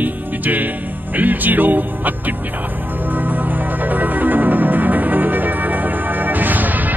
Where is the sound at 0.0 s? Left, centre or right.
Right.